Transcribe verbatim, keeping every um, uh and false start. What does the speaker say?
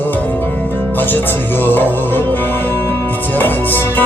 Acıtıyor, bitemez.